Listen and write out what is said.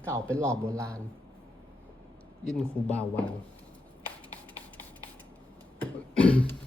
เก่าเป็นหล่อโบราณ ยิ่นครูบาวาง